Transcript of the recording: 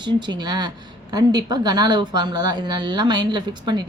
வச்சுங்களேன், கண்டிப்பாக கன அளவு ஃபார்முலா தான். இது நல்லா மைண்டில் ஃபிக்ஸ் பண்ணிட்டு.